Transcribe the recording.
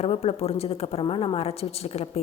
கருவேப்பிலை பொரிஞ்சதுக்கப்புறமா நம்ம அரைச்சி வச்சுருக்கிற.